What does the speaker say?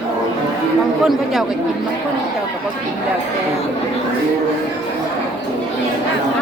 บางคนเขาเจ้าก็กินบางคนเขาเจ้าก็บ่กินแล้วแต่